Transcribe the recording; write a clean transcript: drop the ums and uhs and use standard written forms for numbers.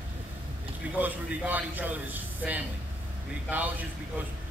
It's because we regard each other as family. We acknowledge this because